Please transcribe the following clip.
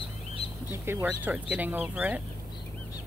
You could work towards getting over it.